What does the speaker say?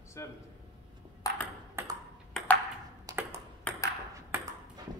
70.